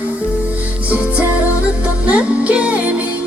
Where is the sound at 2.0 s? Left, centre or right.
Right.